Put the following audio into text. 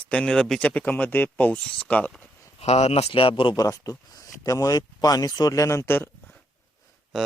त्यांनी रब्बीच्या पिकामध्ये पाऊस काळ हा नसल्याबरोबर असतो, त्यामुळे पाणी सोडल्यानंतर.